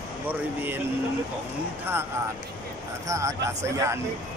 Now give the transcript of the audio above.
บริเวณของท่าอากาศยาน